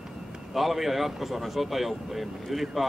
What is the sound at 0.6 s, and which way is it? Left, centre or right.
Speech, centre.